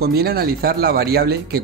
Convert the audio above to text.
Conviene analizar la variable que